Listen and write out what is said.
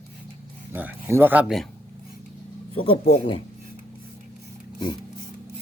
เห็นบ่ครับนี่ สกปรกนี่